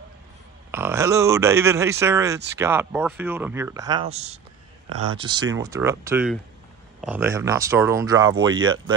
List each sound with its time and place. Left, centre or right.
0.7 s speech: centre
4.8 s speech: right
5.1 s speech: centre